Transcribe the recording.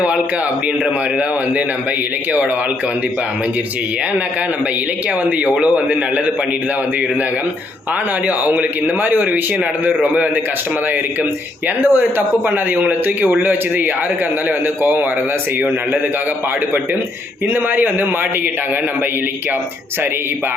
வாழ்க்கை அப்படின்ற மாதிரி தான் வந்து நம்ம இலக்கியாவோட வாழ்க்கை வந்து இப்போ அமைஞ்சிருச்சு. ஏன்னாக்கா நம்ம இலக்கியா வந்து எவ்வளோ வந்து நல்லது பண்ணிட்டு தான் வந்து இருந்தாங்க. ஆனாலும் அவங்களுக்கு இந்த மாதிரி ஒரு விஷயம் நடந்தது ரொம்ப வந்து கஷ்டமாக தான் இருக்கும். எந்த ஒரு தப்பு பண்ணாத இவங்களை தூக்கி உள்ளே வச்சது யாருக்கா இருந்தாலும் வந்து கோபம் வரதான் செய்யும். நல்லதுக்காக பாடுபட்டு இந்த மாதிரி வந்து மாட்டிக்கிட்டாங்க நம்ம இலக்கியா. சரி, இப்போ.